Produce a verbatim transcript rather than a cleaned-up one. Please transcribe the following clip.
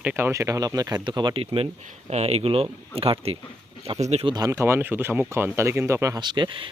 কারণ, সেটা হলো আপনার খাদ্য খাবার ট্রিটমেন্ট এগুলো ঘাটতি। আপনি যদি শুধু ধান খাওয়ান, শুধু শামুক খাওয়ান, তাহলে কিন্তু আপনার হাঁসকে।